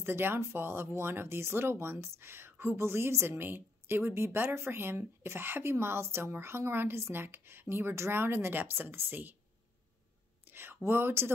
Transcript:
The downfall of one of these little ones who believes in me, it would be better for him if a heavy milestone were hung around his neck and he were drowned in the depths of the sea. Woe to the